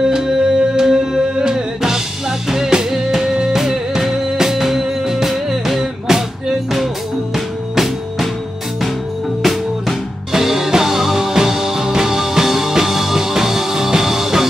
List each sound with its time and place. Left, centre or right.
0.0 s music: centre
7.3 s music: centre
9.4 s music: centre